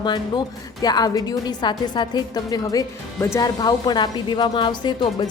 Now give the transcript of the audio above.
સામાનનો, ત્યાં આ વિડીયોની સાથે સાથે જ તમને હવે બજાર ભાવ પણ આપી દેવામાં આવશે. તો.